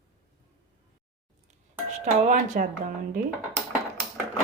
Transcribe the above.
Stove on చేద్దామండి.